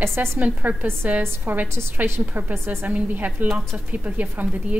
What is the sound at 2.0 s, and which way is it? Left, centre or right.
Speech, right.